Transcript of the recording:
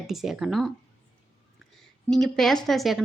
தட்டி சேர்க்கணும். நீங்கள் பேஸ்ட்டாக சேர்க்கணும்.